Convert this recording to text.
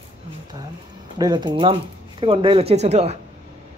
8. Đây là tầng 5. Thế còn đây là trên sân thượng à?